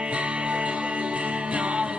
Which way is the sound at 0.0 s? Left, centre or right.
Right.